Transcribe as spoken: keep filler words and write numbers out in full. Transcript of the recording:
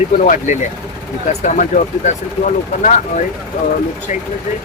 पण वाढलेली आहे. विकास कामांच्या बाबतीत असेल किंवा लोकांना अ, एक अ, लोकशाहीतलं जे.